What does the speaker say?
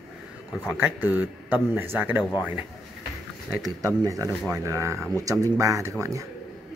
Còn khoảng cách từ tâm này ra cái đầu vòi này, đây từ tâm này ra đầu vòi là 103 thì các bạn nhé.